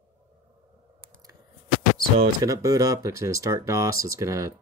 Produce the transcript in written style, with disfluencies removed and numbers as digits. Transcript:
So it's going to boot up, it's going to start DOS, it's going to